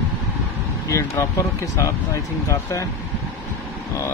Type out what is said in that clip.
ये ड्रॉपर के साथ I think आता है। और।